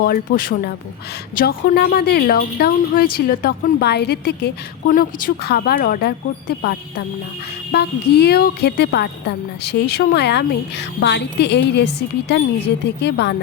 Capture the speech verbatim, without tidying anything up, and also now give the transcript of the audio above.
গল্প শোনাবো। যখন আমাদের লকডাউন হয়েছিল তখন বাইরে থেকে কোনো কিছু খাবার অর্ডার করতে পারতাম না বা গিয়েও খেতে পারতাম না। সেই সময় আমি বাড়িতে এই রেসিপিটা নিজে থেকে বানাই।